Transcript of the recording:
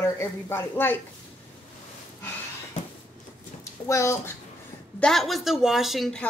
Everybody, like, well, that was the washing powder.